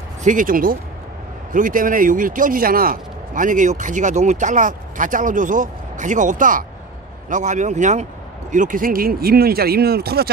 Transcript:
3개 정도. 그렇기 때문에 여기를 떼어주잖아. 만약에 요 가지가 너무 다 잘라줘서 가지가 없다 라고 하면 그냥 이렇게 생긴 잎눈 있잖아. 잎눈으로 터졌잖아.